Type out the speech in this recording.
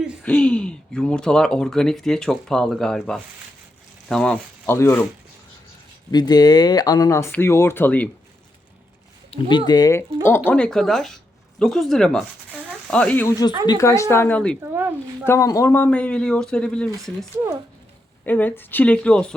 Hii, yumurtalar organik diye çok pahalı galiba. Tamam, alıyorum. Bir de ananaslı yoğurt alayım. Bir de o ne kadar? 9 lira mı? Aa, iyi, ucuz. Birkaç Anne, ben alacağım, tane alayım. Tamam mı? Tamam, orman meyveli yoğurt verebilir misiniz? Bu. Evet, çilekli olsun.